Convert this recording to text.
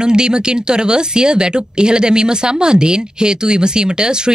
දීමකින් තොරව සිය වැටුප් ඉහළ දැමීම සම්බන්ධයෙන් හේතු විමසීමට ශ්‍රී